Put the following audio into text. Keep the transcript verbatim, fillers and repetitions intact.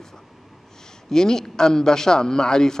یعنی ئەم بەشە معرفە.